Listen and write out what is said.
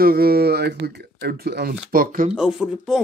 Eigenlijk uit aan het pakken. Oh, voor de pomp.